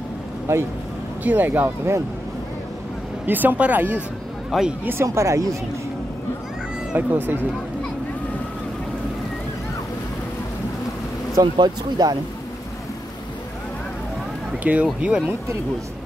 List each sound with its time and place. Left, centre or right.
0.5 s speech: right
1.2 s speech: right
3.3 s speech: right
4.5 s speech: centre
5.0 s speech: right
6.9 s speech: right
11.5 s speech: right
14.6 s speech: centre